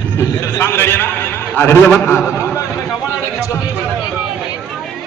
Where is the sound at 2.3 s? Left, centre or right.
Left.